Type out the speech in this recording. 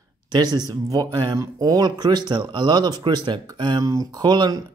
This is all crystal, a lot of crystal. Color.